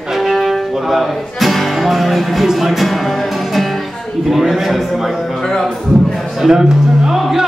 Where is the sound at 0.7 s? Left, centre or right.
Centre.